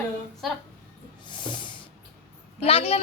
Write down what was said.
सरक. लागलं.